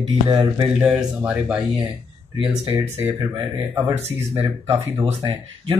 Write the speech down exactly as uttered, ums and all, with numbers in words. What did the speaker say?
Dealer, builders हमारे भाई हैं रियल स्टेट से, फिर मेरे ओवरसीज़ मेरे काफ़ी दोस्त हैं जिन।